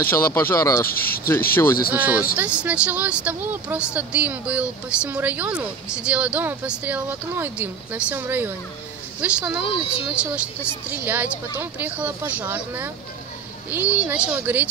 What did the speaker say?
Начало пожара, с чего здесь началось? То есть началось с того, просто дым был по всему району. Сидела дома, посмотрела в окно, и дым на всем районе. Вышла на улицу, начала что-то стрелять, потом приехала пожарная и начала гореть.